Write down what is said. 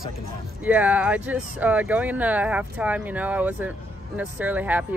Second half. Yeah, I just, going into halftime, you know, I wasn't necessarily happy.